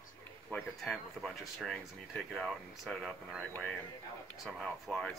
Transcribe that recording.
Like a tent with a bunch of strings, and you take it out and set it up in the right way, and somehow it flies.